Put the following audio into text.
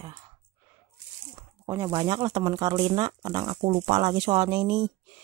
Pokoknya banyak lah teman Karlina, kadang aku lupa lagi soalnya ini.